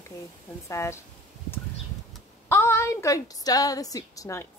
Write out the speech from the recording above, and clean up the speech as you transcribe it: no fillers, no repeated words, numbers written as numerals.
And said, I'm going to stir the soup tonight.